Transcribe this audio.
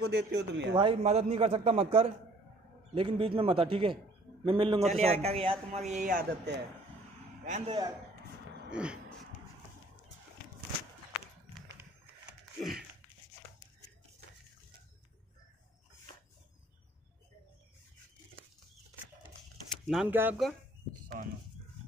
को देते हो तुम यार। तो भाई मदद नहीं कर सकता मत कर, लेकिन बीच में मत आ, ठीक है? मैं मिल लूँगा। चल यार, कर यार, तुम्हारी यही आदत है, रहने दो यार। नाम क्या है आपका? सोनू।